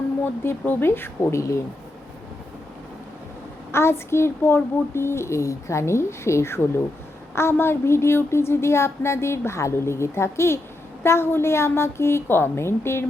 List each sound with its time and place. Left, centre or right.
0.4 s a woman's voice: left
3.7 s a woman's voice: left